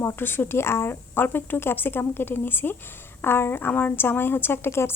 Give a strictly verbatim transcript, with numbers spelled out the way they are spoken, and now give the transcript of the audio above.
মটরশুঁটি আর অল্প একটু ক্যাপসিকাম কেটে নিছি। আর আমার জামাই হচ্ছে একটা ক্যাপসিকাম।